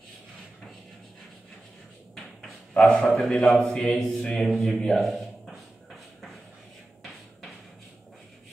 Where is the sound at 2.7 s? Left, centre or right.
Centre.